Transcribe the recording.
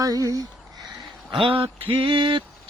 อาทิตย์